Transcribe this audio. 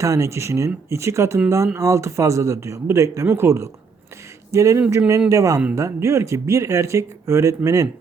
Tane kişinin iki katından 6 fazladır diyor. Bu denklemi kurduk. Gelelim cümlenin devamında. Diyor ki bir erkek öğretmenin